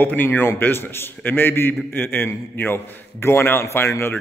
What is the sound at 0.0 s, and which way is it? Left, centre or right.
A man's voice, left.